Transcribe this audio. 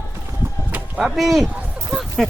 Papi!